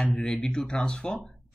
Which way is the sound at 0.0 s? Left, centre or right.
Centre.